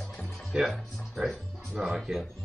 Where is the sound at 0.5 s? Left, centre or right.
Centre.